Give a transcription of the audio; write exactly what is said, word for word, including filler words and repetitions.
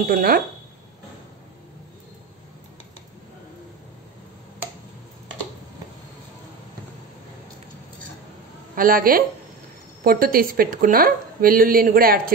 చేసుకుంటున్నా. అలాగే పొట్టు తీసి పెట్టుకున్న వెల్లుల్లిని కూడా యాడ్.